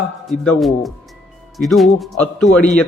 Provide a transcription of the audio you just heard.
ಇದ್ದವು. ಇದು 10 ಅಡಿ.